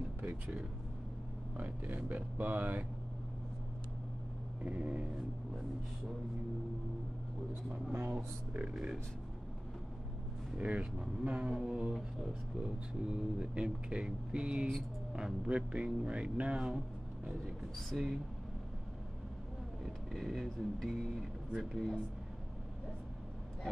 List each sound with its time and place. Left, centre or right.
1.6 s speech: right
4.6 s speech: right
5.0 s speech: centre
8.1 s speech: right
10.6 s speech: right
11.5 s speech: centre
17.7 s speech: centre
19.8 s speech: centre